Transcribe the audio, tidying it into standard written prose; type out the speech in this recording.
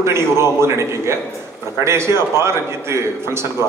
கூட்டணி உருவாகும் போது நினைக்கிங்க. அப்புறம் கடைசியாக பா ரஞ்சித்து ஃபங்க்ஷனுக்கு.